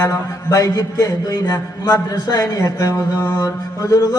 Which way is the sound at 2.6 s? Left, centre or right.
Left.